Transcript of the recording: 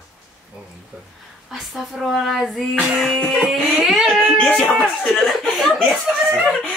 Oh, bukan. Astagfirullahaladzim. Dia siapa sih sebenarnya? Dia siapa?